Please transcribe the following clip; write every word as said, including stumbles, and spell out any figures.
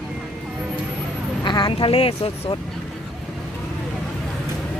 อาหารทะเลสดๆ